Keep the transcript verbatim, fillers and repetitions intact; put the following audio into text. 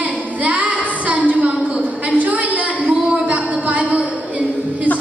That's Sanju Uncle. I'm sure he learnt more about the Bible in his.